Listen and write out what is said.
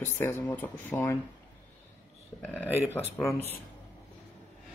1,000 watts, I'll be fine. 80 plus bronze.